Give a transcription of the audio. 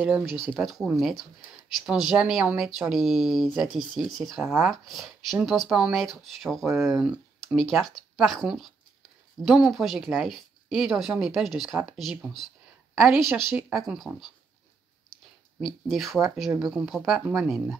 Vellum, je ne sais pas trop où le mettre. Je pense jamais en mettre sur les ATC, c'est très rare. Je ne pense pas en mettre sur mes cartes. Par contre, dans mon Project Life et sur mes pages de scrap, j'y pense. Allez chercher à comprendre. Oui, des fois, je ne me comprends pas moi-même.